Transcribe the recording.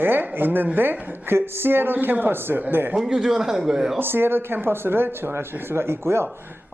있는데 그 시애틀 캠퍼스, 네. 본교 지원하는 거예요. 시애틀 캠퍼스를 지원하실 수가 있고요.